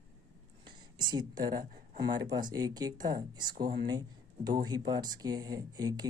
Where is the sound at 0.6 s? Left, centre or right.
Centre.